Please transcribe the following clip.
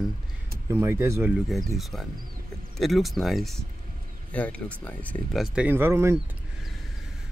You might as well look at this one. It looks nice. Yeah, it looks nice. Plus the environment.